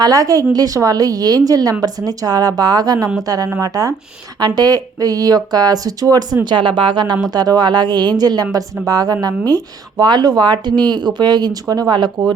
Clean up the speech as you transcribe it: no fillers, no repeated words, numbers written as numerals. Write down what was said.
అలాగే ఇంగ్లీష్ వాళ్ళు ఏంజల్ నెంబర్స్ని చాలా బాగా నమ్ముతారన్నమాట. అంటే ఈ యొక్క స్విచ్ వర్డ్స్ని చాలా బాగా నమ్ముతారు. అలాగే ఏంజల్ నెంబర్స్ని బాగా నమ్మి వాళ్ళు వాటిని ఉపయోగించుకొని వాళ్ళ.